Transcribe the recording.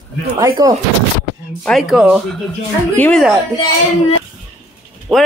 Michael. Michael. Give me that. What?